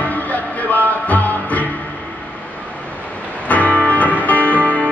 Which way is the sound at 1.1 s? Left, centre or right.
Left.